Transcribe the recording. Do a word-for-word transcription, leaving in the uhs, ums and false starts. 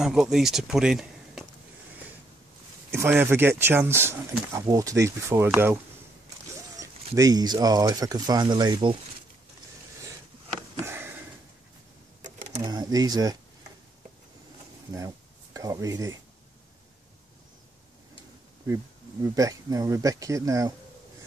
I've got these to put in. If I ever get chance, I think I water these before I go. These are, if I can find the label. Right, these are, no, can't read it. Re Rebecca, no, Rebecca, no.